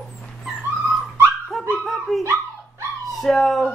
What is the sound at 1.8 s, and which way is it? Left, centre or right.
Dog, centre.